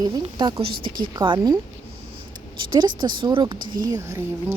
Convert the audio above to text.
Також ось такий камінь 442 гривні.